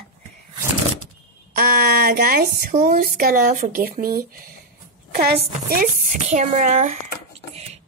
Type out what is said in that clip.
Guys, who's gonna forgive me? 'Cause this camera